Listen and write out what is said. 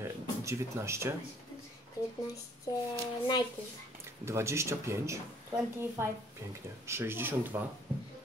19. 19, 19. 25. 25. Pięknie. 62.